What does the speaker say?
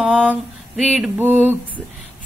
Song, read books.